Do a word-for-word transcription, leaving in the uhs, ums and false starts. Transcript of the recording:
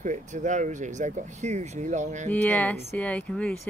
Secret to those is they've got hugely long antennae. Yes, yeah, you can really see.